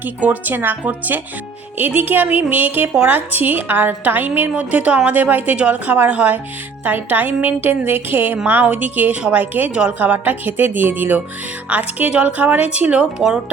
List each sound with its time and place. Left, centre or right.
0.0 s a woman's voice: right
4.5 s a woman's voice: right